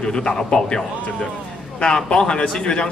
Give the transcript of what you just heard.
就打到爆掉了，真的。那包含了新崛江。